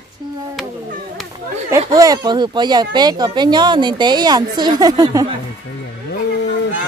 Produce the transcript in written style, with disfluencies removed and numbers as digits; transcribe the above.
Bé bố em bỏ hư bỏ giờ bé có bé nhỏ nên té ăn sư.